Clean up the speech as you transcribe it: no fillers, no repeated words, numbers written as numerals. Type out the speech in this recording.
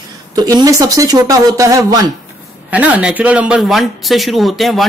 तो इनमें सबसे छोटा होता है 1, है ना। नेचुरल नंबर 1 से शुरू होते हैं, 1,